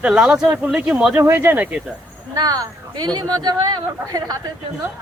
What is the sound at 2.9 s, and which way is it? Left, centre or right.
Speech, right.